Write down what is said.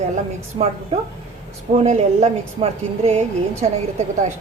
ಎಲ್ಲ ಮಿಕ್ಸ್ ಮಾಡಿಬಿಟ್ಟು ಸ್ಪೂನಲ್ಲಿ ಎಲ್ಲ ಮಿಕ್ಸ್ ಮಾಡಿ ತಿಂದರೆ ಏನು ಚೆನ್ನಾಗಿರುತ್ತೆ ಗೊತ್ತಾ?